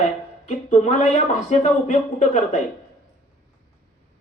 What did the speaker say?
की तुम्हाला या भाषेचा उपयोग कुठं करता येईल.